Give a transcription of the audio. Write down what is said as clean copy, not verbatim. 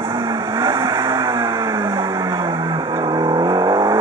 (no speech)